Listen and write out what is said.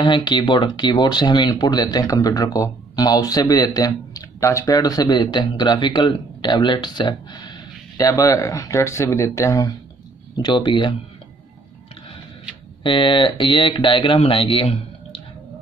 हैं keyboard. Keyboard से हम इनपुट देते हैं कंप्यूटर को, माउस से भी देते हैं, टच पैड से भी देते हैं, ग्राफिकल टैबलेट से भी देते हैं, जो भी है। ये एक डायग्राम बनाएगी।